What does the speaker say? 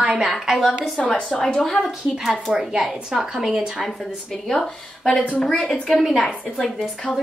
iMac. I love this so much. So I don't have a keypad for it yet. It's not coming in time for this video, but it's gonna be nice. It's like this color.